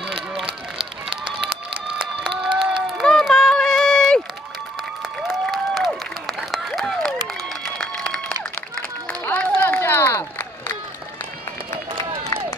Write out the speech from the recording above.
Come on, Molly! Awesome job.